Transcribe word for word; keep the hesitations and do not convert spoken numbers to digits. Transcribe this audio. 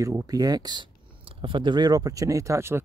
O P X. I've had the rare opportunity to actually